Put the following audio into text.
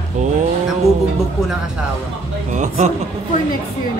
Oh. Nambubugbog po ng asawa. Oh. For next year.